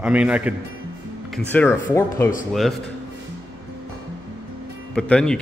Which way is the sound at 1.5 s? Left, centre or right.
Centre.